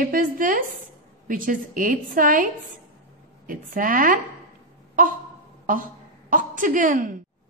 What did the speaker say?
Shape is this, which is 8 sides? It's an octagon.